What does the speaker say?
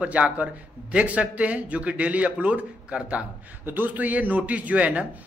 पर जाकर देख सकते हैं, जो कि डेली अपलोड करता हूं। तो दोस्तों ये नोटिस जो है ना,